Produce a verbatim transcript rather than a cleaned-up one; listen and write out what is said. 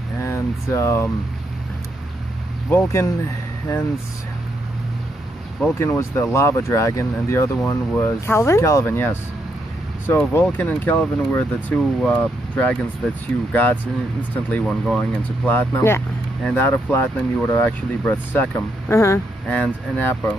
And um, Vulcan and Vulcan was the lava dragon, and the other one was Kelvin? Kelvin, yes. So Vulcan and Kelvin were the two uh, dragons that you got instantly when going into Platinum. Yeah. And out of Platinum, you would have actually bred Sekhem Uh-huh. and Anapa.